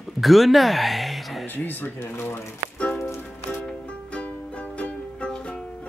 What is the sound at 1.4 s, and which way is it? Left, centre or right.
Speech, left.